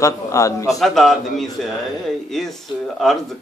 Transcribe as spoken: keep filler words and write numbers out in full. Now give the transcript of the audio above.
आदमी फ़क़त आदमी से है। इस अर्ज़।